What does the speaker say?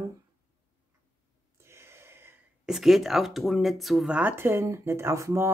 Es geht auch darum, nicht zu warten, nicht auf morgen.